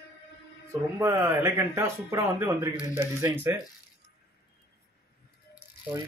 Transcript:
So ரொம்ப எலகண்ட்டாக சூப்பராக வந்து வந்திருக்குது இந்த டிசைன்ஸு. ஸோ.